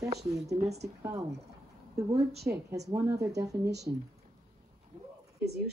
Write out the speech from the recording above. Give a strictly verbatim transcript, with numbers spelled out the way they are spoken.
Especially of domestic fowl. The word chick has one other definition. Is usually.